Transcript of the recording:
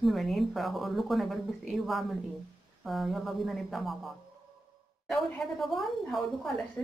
مليان، فهقول لكم أنا بلبس إيه وبعمل إيه. فيلا بينا نبدأ مع بعض. أول حاجة طبعا هقول لكم على الأساسيات.